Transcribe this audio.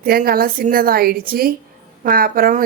தேங்காய்லாம் சின்னதாக ஆயிடுச்சு. அப்புறம்.